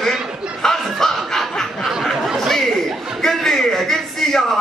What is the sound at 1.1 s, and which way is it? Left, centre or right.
Snicker, centre.